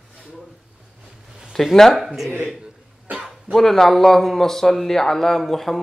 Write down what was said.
ঠিক না? বলেন আল্লাহুম্মা সাল্লি আলা।